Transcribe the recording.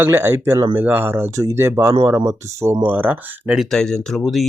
ಈಗಾಗಲೇ IPL ನ mega ಹರಾಜು ಇದೇ ಭಾನುವಾರ ಮತ್ತು ಸೋಮವಾರ ನಡೀತಾ ಇದೆ ಅಂತ ಹೇಳ್ಬೋದು.